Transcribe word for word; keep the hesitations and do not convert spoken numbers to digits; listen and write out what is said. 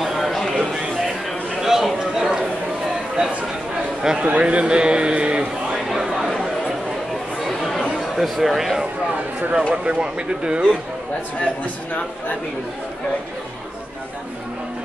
Have to wait in the this area, figure out what they want me to do. That's uh, this is not that meeting, okay? This is not that meeting.